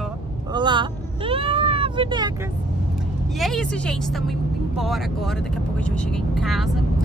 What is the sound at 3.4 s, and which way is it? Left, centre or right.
Speech, centre.